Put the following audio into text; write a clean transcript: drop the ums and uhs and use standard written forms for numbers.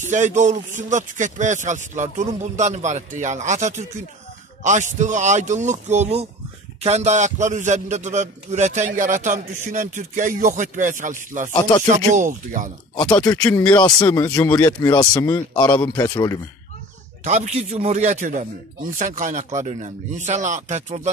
İsteği doğrultusunda tüketmeye çalıştılar. Durum bundan ibarettir yani. Atatürk'ün açtığı aydınlık yolu kendi ayakları üzerinde duran, üreten, yaratan, düşünen Türkiye'yi yok etmeye çalıştılar. Sonuçta bu oldu yani. Atatürk'ün mirası mı, Cumhuriyet mirası mı, Arap'ın petrolü mü? Tabii ki Cumhuriyet önemli. İnsan kaynakları önemli. İnsanla petrolden